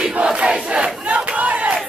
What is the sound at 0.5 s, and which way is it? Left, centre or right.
Crowd, right.